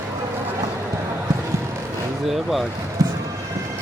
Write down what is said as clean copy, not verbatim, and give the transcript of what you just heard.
Müzeye bak.